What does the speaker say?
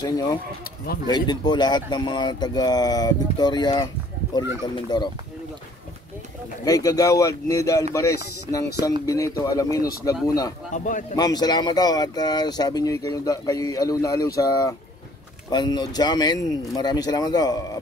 Sa inyo. Gayon din po lahat ng mga taga Victoria, Oriental Mindoro. Kay Kagawad Nida Alvarez ng San Benito, Alaminos, Laguna. Ma'am, salamat ho at sabi niyo kayo aliw na aliw sa panonood sa amin. Maraming salamat ho.